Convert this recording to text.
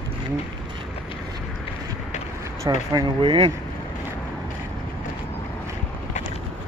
Trying to find a way in.